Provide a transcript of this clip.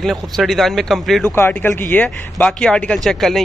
खूबसूरत डिज़ाइन में complete look article की ये है। बाकी आर्टिकल चेक कर लें।